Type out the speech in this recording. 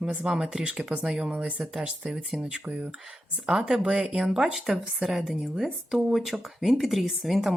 Ми з вами трішки познайомилися теж з цією оціночкою з АТБ. І он, бачите, всередині листочок, він підріс, він там.